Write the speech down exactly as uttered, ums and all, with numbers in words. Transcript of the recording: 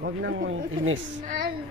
Huwag nang inis.